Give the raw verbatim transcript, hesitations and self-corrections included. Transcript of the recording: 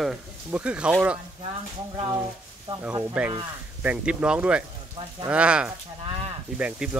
อบ่คือเขาเนาะ ช้างของเราต้อง โอ้โหแบ่งแบ่งทิปน้องด้วย พัฒนา มีแบ่งทิป